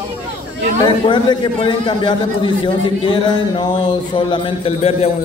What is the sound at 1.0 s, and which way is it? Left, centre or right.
A man's voice, left.